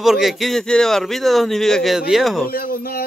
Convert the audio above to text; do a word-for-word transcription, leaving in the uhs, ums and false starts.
Porque Cristian tiene barbita no significa que es viejo. No le hago nada.